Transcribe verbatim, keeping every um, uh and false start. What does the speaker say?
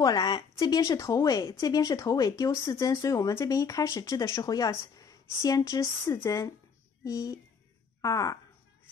过来，这边是头尾，这边是头尾丢四针，所以我们这边一开始织的时候要先织四针，一、二。